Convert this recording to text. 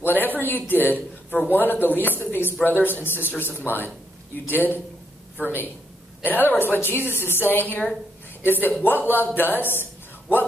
Whatever you did for one of the least of these brothers and sisters of mine, you did for me. In other words, what Jesus is saying here is that what love does, what